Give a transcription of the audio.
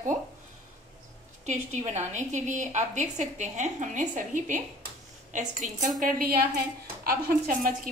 को टेस्टी बनाने के लिए। आप देख सकते हैं हमने सभी पे स्प्रिंकल कर लिया है। अब हम चम्मच की